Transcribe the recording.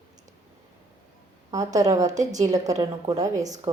ఆ తర్వాతే జీలకర్రను కూడా వేసుకోవాలి.